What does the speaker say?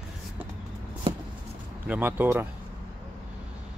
Для мотора.